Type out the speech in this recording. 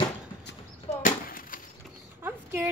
I'm scared.